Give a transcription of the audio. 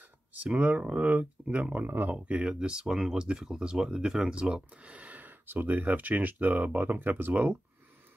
similar them or no? Okay, yeah, this one was difficult as well, different as well. So they have changed the bottom cap as well.